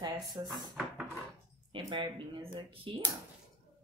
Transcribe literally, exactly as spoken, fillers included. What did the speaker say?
Essas rebarbinhas aqui, ó.